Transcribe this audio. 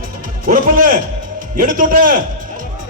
ഉറപ്പല്ലേ? എടുത്തോട്ടെ.